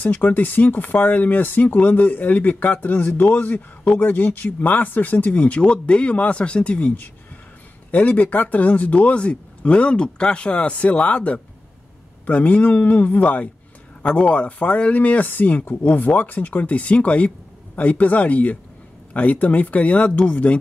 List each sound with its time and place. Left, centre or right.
0.0 s speech: left
5.6 s speech: left
7.9 s speech: left